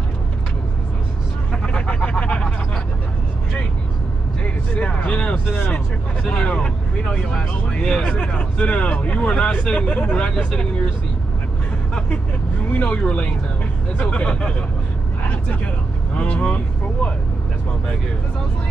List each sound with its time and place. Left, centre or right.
1.5 s a sound: left
4.4 s vehicle: left
8.0 s speech: left
10.1 s speech: left
12.6 s speech: left
15.2 s vehicle: left
16.2 s speech: left